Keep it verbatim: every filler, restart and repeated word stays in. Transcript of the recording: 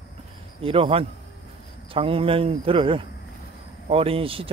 이러한 장면들을 어린 시절.